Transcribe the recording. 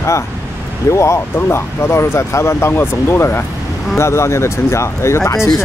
啊，刘骜等等，这都是在台湾当过总督的人。他当年的城墙，一个大青石。